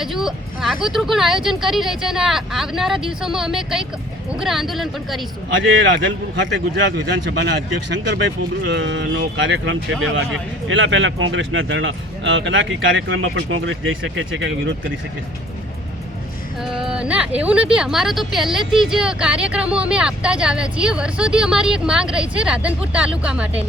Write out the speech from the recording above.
હજુ આગોતરું પણ આયોજન કરી રહી છે અને આવનારા દિવસોમાં અમે કંઈક ઉગ્ર આંદોલન પણ કરીશું. આજે રાધનપુર ખાતે ગુજરાત વિધાનસભાના અધ્યક્ષ શંકરભાઈ નો કાર્યક્રમ છે 2 વાગે. એના પહેલાં કોંગ્રેસના ધરણા, કદાચ એ કાર્યક્રમમાં પણ કોંગ્રેસ જઈ શકે છે કે વિરોધ કરી શકે છે? ના, એવું નથી. અમારો તો પહેલેથી જ કાર્યક્રમો અમે આપતા જ આવ્યા છીએ. વર્ષોથી અમારી એક માંગ રહી છે રાધનપુર તાલુકા માટેની.